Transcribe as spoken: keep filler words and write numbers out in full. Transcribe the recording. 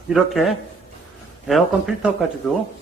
이렇게 에어컨 필터까지도.